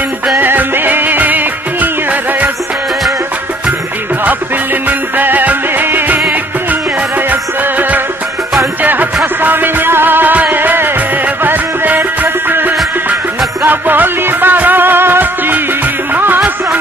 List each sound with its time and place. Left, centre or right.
0.4 s music: right
4.8 s music: right
8.8 s music: right